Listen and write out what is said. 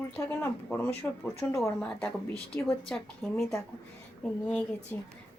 থাকে না, গরমের সময় প্রচণ্ড গরম। আর দেখো বৃষ্টি হচ্ছে আর ঘেমে দেখো আমি নিয়ে গেছি।